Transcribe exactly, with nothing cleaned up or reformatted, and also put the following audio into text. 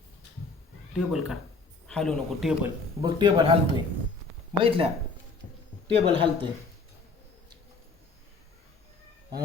Table काढ, हलू नको टेबल. बघ टेबल हलतोय, बघितल्या? टेबल हलतोय.